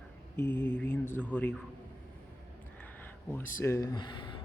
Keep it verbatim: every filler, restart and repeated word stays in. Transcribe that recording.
І він згорів. Ось. Е,